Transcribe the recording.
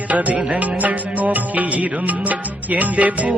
ദിനങ്ങൾ നോക്കിയിരുന്നു എന്റെ.